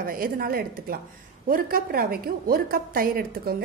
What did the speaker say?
ரவை எதுனாலும் எடுத்துக்கலாம். 1 கப் ரவைக்கு 1 கப் தயிர் எடுத்துக்கோங்க.